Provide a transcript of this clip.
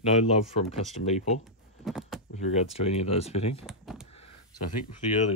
No love from Customeeple with regards to any of those fitting. So I think for the early